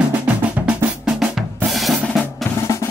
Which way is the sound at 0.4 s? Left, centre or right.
Right.